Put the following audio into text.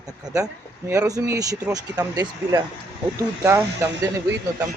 Така, да? Ну, я розумію, що трошки там десь біля отут, да, там, де не видно, там.